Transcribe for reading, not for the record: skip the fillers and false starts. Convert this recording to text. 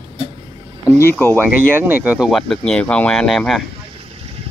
Anh với cô bằng cái vớn này coi thu hoạch được nhiều không anh em ha.